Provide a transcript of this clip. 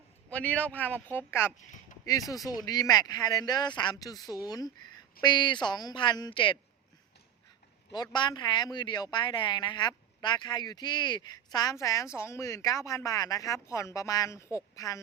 วันนี้เราพามาพบกับ Isuzu D-Max Highlander 3.0 ปี 2007 รถบ้านแท้มือเดียวป้ายแดงนะครับ ราคาอยู่ที่ 329,000 บาทนะครับ ผ่อนประมาณ 6,000